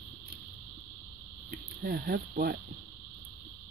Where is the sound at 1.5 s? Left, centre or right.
Right.